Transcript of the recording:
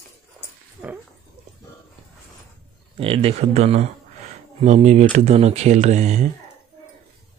ये देखो दोनों मम्मी बेटू दोनों खेल रहे हैं।